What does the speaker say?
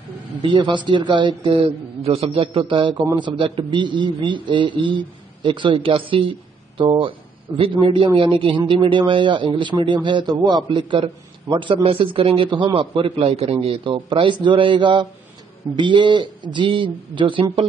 BA first year का एक जो सब्जेक्ट होता है common subject BEVAE 181, तो विद मीडियम यानी कि हिंदी मीडियम है या इंग्लिश मीडियम है, तो वो आप लिखकर व्हाट्सएप मैसेज करेंगे तो हम आपको रिप्लाई करेंगे। तो प्राइस जो रहेगा BAG जो सिंपल।